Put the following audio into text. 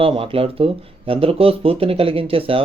మాట్లాడుతూ ఎందరికో స్ఫూర్తిని కలిగించే సేవ.